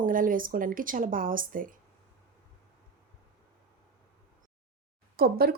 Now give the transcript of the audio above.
పొంగనాలు వేసుకోవడానికి చాలా బాగా వస్తాయి. కొబ్బరి.